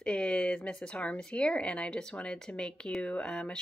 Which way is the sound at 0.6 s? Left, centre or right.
Centre.